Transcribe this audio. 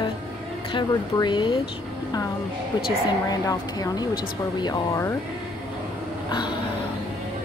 Covered Bridge, which is in Randolph County, which is where we are.